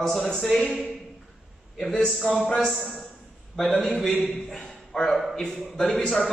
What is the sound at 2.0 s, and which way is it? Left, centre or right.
Speech, centre.